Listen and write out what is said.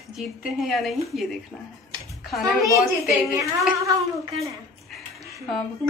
जीतते हैं या नहीं ये देखना है। खाने में बहुत तेज है। हम भूखड़ हैं। हाँ।